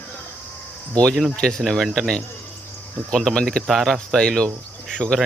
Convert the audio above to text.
భోజనం చేసిన వెంటనే కొంతమందికి తారాస్థాయిలో షుగర్.